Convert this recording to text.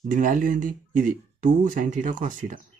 దీని వాల్యూ ఏంది? ఇది 2 sine theta cos theta.